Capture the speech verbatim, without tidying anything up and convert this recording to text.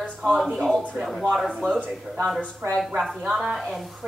Call it the ultimate water float. Founders Craig Raffiana and Chris.